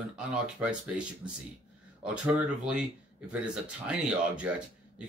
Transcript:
An unoccupied space you can see. Alternatively, if it is a tiny object, you